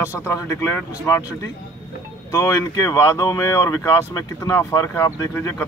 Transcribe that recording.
2017 से declared smart city, तो इनके वादों में और विकास में कितना फर्क है आप देख लीजिए।